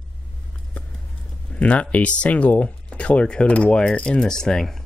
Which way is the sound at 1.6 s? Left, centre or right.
Left.